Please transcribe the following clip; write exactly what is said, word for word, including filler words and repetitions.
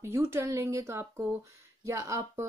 U turn लेंगे तो आपको, या आप।